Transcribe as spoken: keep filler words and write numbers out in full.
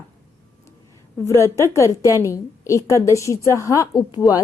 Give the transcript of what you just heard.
व्रतकर्त्याने एकादशीचा हा उपवास.